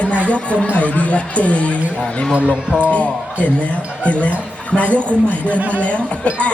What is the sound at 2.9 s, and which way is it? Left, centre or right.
Speech, left.